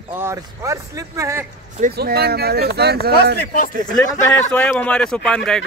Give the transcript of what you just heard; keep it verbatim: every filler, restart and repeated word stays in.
और और स्लिप में है, स्लिप में हमारे सोपान सर, स्लिप में है स्वयं हमारे सोपान गायक।